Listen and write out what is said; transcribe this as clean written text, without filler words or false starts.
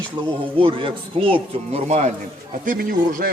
Вічливо говорю, як з хлопцем нормальним, а ти мені угрожаєш.